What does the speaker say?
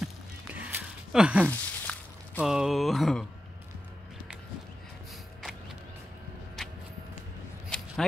Oh.